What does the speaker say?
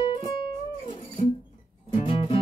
(no speech)